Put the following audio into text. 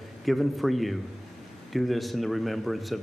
given for you. Do this in the remembrance of